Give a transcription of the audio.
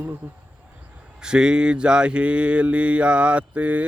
সেই জাহেলিয়াতে।